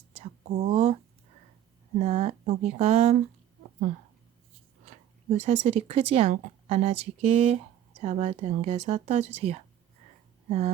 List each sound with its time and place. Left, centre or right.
0.2 s speech: right
2.0 s speech: right
4.9 s speech: right